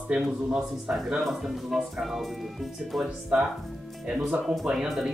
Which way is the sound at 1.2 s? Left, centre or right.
Centre.